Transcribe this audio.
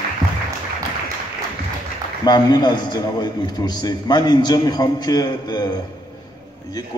ممنون از جناب آقای دکتر سیف. من اینجا می‌خوام که یک.